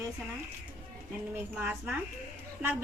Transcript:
చేసానా? నేను మీకు మాసమా నాకు.